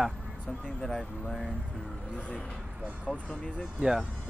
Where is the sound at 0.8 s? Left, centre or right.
Centre.